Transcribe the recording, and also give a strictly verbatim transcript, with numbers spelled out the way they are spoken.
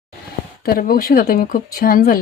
तर बघू शकता तुम्ही, खूप छान झाले.